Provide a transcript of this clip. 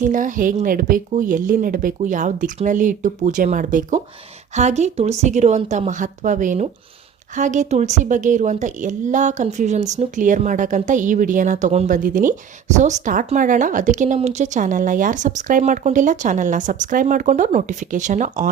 ಹೇಗೆ ನೆಡಬೇಕು, ಎಲ್ಲಿ ನೆಡಬೇಕು, ಯಾವ ದಿಕ್ಕಿನಲ್ಲಿ ಇಟ್ಟು ಪೂಜೆ ಮಾಡಬೇಕು, ಹಾಗೆ ತುಳಸಿಗಿರುವಂಥ ಮಹತ್ವವೇನು, ಹಾಗೆ ತುಳಸಿ ಬಗ್ಗೆ ಇರುವಂಥ ಎಲ್ಲ ಕನ್ಫ್ಯೂಷನ್ಸ್ನು ಕ್ಲಿಯರ್ ಮಾಡೋಕ್ಕಂತ ಈ ವಿಡಿಯೋನ ತೊಗೊಂಡು ಬಂದಿದ್ದೀನಿ. ಸೊ ಸ್ಟಾರ್ಟ್ ಮಾಡೋಣ. ಅದಕ್ಕಿಂತ ಮುಂಚೆ ಚಾನಲ್ನ ಯಾರು ಸಬ್ಸ್ಕ್ರೈಬ್ ಮಾಡ್ಕೊಂಡಿಲ್ಲ, ಚಾನಲ್ನ ಸಬ್ಸ್ಕ್ರೈಬ್ ಮಾಡಿಕೊಂಡು ನೋಟಿಫಿಕೇಷನ್ ಆನ್.